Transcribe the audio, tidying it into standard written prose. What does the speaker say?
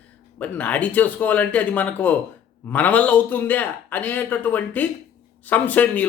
మరి నాడీ చేసుకోవాలంటే అది మనకు మన వల్ల అవుతుందే అనేటటువంటి సంశయం మీలో.